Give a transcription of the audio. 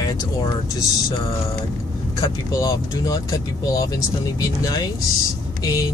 Or just cut people off. Do not cut people off instantly. Be nice in